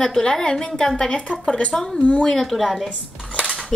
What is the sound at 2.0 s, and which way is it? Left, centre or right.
Speech, left.